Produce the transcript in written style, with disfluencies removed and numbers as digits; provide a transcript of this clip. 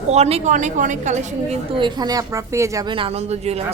অনেক অনেক অনেক কালেকশন কিন্তু এখানে আপনারা পেয়ে যাবেন আনন্দ জুয়েলার্স।